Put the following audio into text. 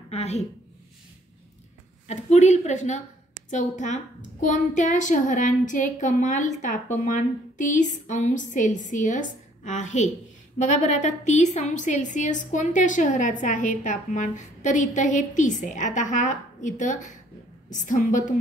आहे. आता पुढील प्रश्न चौथा, कोणत्या शहरांचे कमाल तापमान 30 अंश सेल्सिअस आहे? बघा बरं, आता 30 अंश सेल्सिअस कोणत्या शहराचं आहे तापमान? तर इथं हे 30 आहे. आता हा इथं स्तंभ.